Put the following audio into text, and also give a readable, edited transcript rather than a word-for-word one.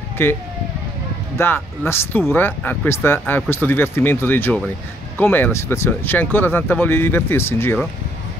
Che dà la stura a questo divertimento dei giovani. Com'è la situazione? C'è ancora tanta voglia di divertirsi in giro?